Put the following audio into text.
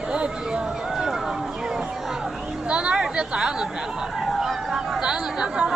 咱那儿这咋样能转发？咋样能转发？